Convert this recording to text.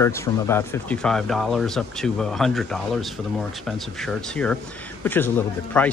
Shirts from about $55 up to $100 for the more expensive shirts here, which is a little bit pricey.